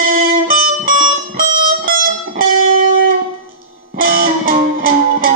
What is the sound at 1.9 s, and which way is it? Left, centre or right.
Music, right.